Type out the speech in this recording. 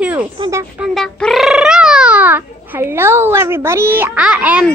Panda, panda, brrrah. Hello, everybody. I am.